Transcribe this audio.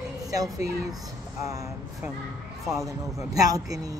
Selfies from falling over a balcony.